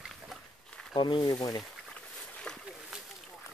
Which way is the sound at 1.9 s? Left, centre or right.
Centre.